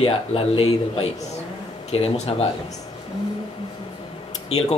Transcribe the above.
La ley del país. Queremos a Vargas. Y el